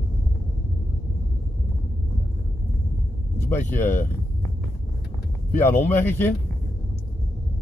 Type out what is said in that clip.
Het is een beetje via een omweggetje.